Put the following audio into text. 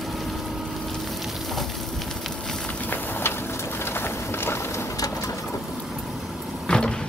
(no speech)